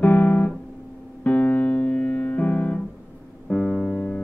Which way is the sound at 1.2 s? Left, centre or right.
Left.